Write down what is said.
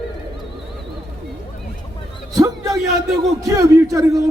성장이 안 되고 기업 일자리가.